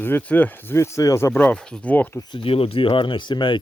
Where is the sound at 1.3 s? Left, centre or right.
Centre.